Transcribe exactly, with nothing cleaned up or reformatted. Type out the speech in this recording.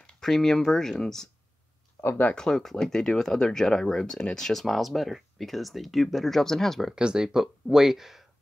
premium versions of that cloak like they do with other Jedi robes, and it's just miles better because they do better jobs than Hasbro, because they put way